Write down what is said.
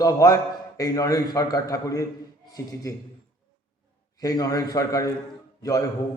হয় এই নরহরি সরকার ঠাকুরের স্মৃতিতে। সেই নরহরি সরকারের জয় হোক।